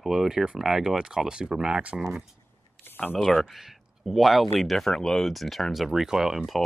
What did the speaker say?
Load here from Aguila. It's called the Supermaximum. Those are wildly different loads in terms of recoil impulse.